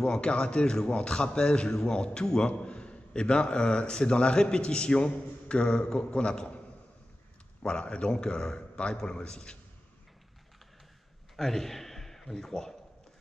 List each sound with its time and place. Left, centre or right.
0.0 s a man's voice: centre
7.6 s a man's voice: centre
11.3 s a man's voice: centre